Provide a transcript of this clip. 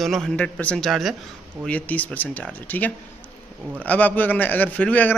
दोनों 100% चार्ज है और ये 30% चार्ज है, ठीक है। और अब आपको क्या करना है, अगर फिर भी अगर